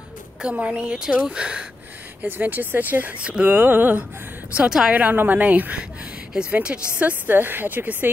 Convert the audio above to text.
Good morning, YouTube. It's Vintage Such a so tired, I don't know my name. His Vintage Sistah, as you can see.